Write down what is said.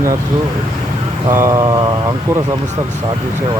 అంకుర సంస్థలు స్టార్ట్ చేసే.